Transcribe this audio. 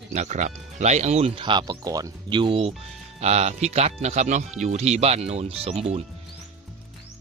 นะครับไร่องุ่นทาปกรณ์อยู่ พิกัดนะครับเนาะอยู่ที่บ้านโนนสมบูรณ์